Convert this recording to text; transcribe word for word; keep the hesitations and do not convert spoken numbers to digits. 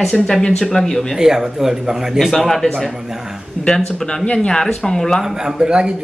Asian Championship lagi, Om ya? Iya betul, di Bangladesh. Di Bangladesh ya. Bang- Nah, Dan sebenarnya nyaris mengulang hampir lagi.